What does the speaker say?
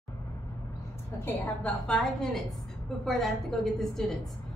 Okay, I have about 5 minutes before I have to go get the students.